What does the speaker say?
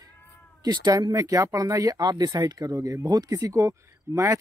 किस टाइम में क्या पढ़ना है ये आप डिसाइड करोगे। बहुत किसी को मैथ।